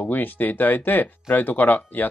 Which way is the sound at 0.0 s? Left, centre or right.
Left.